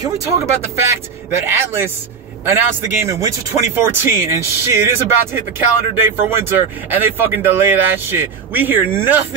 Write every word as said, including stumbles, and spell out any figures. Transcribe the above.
Can we talk about the fact that Atlus announced the game in winter twenty fourteen and shit is about to hit the calendar date for winter and they fucking delay that shit? We hear nothing.